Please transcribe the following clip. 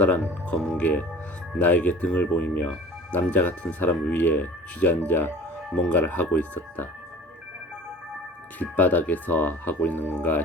커다란 검은 개 나에게 등을 보이며 남자 같은 사람 위에 주저앉아 뭔가를 하고 있었다. 길바닥에서 하고 있는 건가?